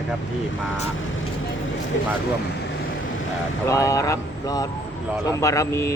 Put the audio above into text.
ครับที่มาร่วม รอรับรอ รอรับ ชมบารมี